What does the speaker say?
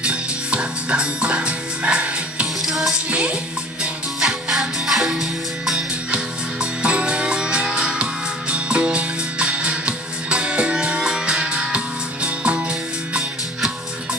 Fa pam pam. Il tuo slip fa pam pam.